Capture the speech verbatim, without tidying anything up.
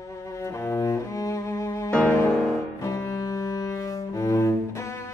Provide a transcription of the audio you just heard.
(no speech)